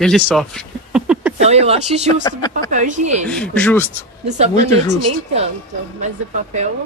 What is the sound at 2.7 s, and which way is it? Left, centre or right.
Speech, right.